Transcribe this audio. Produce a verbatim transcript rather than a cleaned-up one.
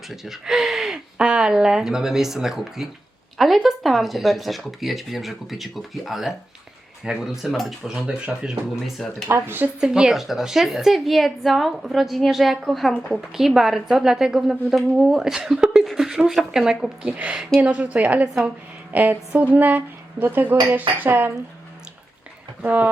Przecież. Ale, Nie mamy miejsca na kubki. Ale dostałam kubeczek. Powiedziałeś, że chcesz kubki, ja ci powiedziałem, że kupię ci kubki, ale jak wrócę, ma być porządek w szafie, żeby było miejsce na te kubki. A wszyscy, wie, Pokaż teraz, czy wszyscy jest. Wiedzą w rodzinie, że ja kocham kubki bardzo, dlatego w nowym domu mamy dużą szafkę na kubki. Nie no, żartuję, ale są e, cudne. Do tego jeszcze do